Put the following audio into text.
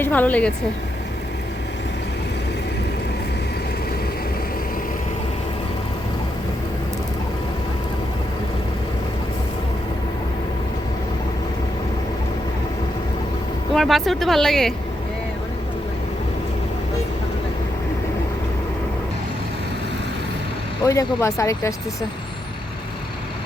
বেশ ভালো লেগেছে। তোমার বাসে উঠতে ভালো লাগে? হ্যাঁ, অনেক ভালো লাগে। বাস ভালো লাগে। ওই দেখো বাস আরেকটা আসতেছে।